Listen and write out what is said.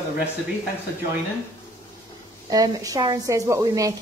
The recipe. Thanks for joining. Sharon says, what are we making?